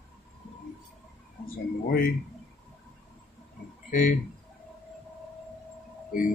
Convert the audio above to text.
It's in the way. Okay. So you